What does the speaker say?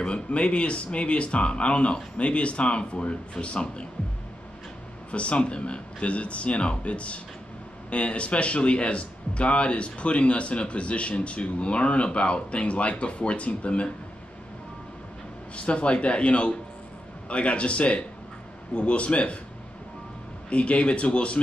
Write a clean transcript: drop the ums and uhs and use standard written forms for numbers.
But maybe it's time. I don't know. Maybe it's time for something. For something, man. Because it's, you know, it's, and especially as God is putting us in a position to learn about things like the 14th Amendment, stuff like that, you know, like I just said with Will Smith, he gave it to Will Smith.